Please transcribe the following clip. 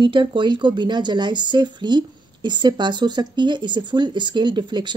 Metre coil को बिना जलाए सेफली इससे पास हो सकती है। इसे full scale deflection.